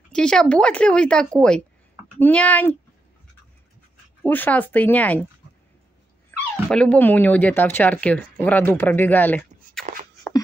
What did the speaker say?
Ты заботливый такой. Нянь. Ушастый нянь. По-любому у него где-то овчарки в роду пробегали.